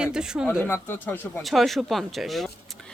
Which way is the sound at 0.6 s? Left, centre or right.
Left.